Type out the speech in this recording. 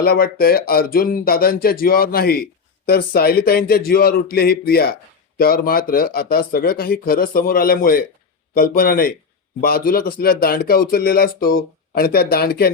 मला वाटतंय अर्जुन दादांच्या जीवावर नाही तर सायलीताईंच्या जीवावर उठले ही प्रिया. त्यावर मात्र आता सगळं काही खरं समोर आल्यामुळे कल्पना नाही बाजूलाच असलेला दांडका उचललेला असतो आणि त्या दांडक्याने.